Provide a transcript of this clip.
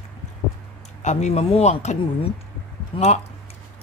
มีมะม่วงขนุน เงาะ